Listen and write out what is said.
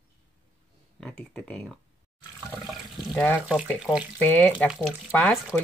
Nanti kita tengok. Dah kopek-kopek, dah kupas.